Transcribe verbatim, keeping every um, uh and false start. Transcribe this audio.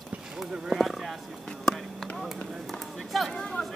I wasn't ready. I forgot to ask you if you were ready. I wasn't ready. Six, six, six.